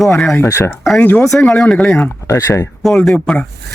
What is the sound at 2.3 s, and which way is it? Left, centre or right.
Speech, left.